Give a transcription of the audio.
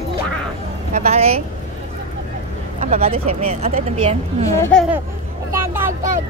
爸爸嘞？啊，爸爸在前面，啊，在这边。嗯。